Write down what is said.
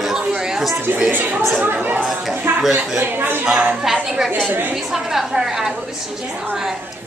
Kristen Wiig from Saturday Night Live, Kathy Griffin. Kathy Griffin. We talk about her at, what was she just on?